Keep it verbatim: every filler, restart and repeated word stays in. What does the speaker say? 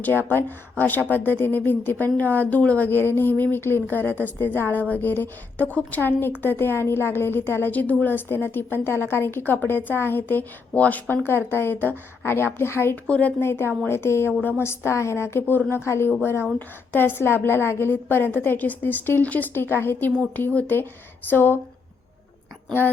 आपण अशा पद्धतीने भिंती पण धूळ वगैरे नेहमी मी क्लीन करत असते, जाळं वगैरे, तर खूप छान निघतं ते. आणि लागलेली त्याला जी धूळ असते ना ती पण त्याला, कारण की कपड्याचं आहे ते वॉश पण करता येतं आणि आपली हाईट पुरत नाही, त्यामुळे ते एवढं मस्त आहे ना की पूर्ण खाली उभं राहून त्या स्लॅबला लागेल इथपर्यंत त्याची ती स्टीलची स्टिक आहे ती मोठी होते. सो.